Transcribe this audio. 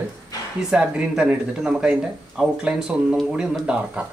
ഈ sap green തന്നെ എടുത്തിട്ട് നമുക്കതിന്റെ ഔട്ട്ലൈൻസ് ഒന്നും കൂടി ഒന്ന് ഡാർക്കാക്കാം.